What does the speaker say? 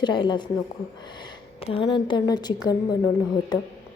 राहायलाच नको. त्यानंतर ना चिकन बनवलं होतं.